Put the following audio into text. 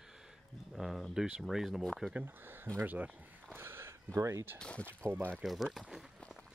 Do some reasonable cooking. And there's a grate which you pull back over it.